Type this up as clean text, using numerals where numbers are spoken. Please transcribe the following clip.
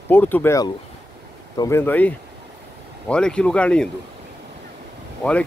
Portobelo. Estão vendo aí? Olha que lugar lindo. Olha.